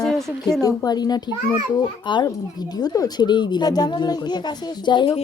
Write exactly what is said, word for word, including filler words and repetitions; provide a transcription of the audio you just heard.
খেতেও পারি না ঠিক মতো, আর ভিডিও তো ছেড়েই দিলাম ভিডিওর কথা। যাই হোক।